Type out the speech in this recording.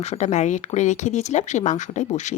মাংসটা ম্যারিনেট করে রেখে দিয়েছিলাম, সেই মাংসটাই বসিয়ে।